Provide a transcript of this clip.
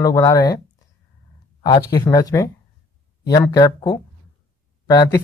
लोग बना रहे हैं। आज के इस मैच में यम कैप को 35।